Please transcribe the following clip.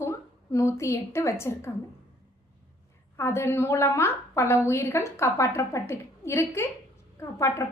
108 வச்சுருக்காங்க. அதன் மூலமாக பல உயிர்கள் காப்பாற்றப்பட்டு இருக்கு.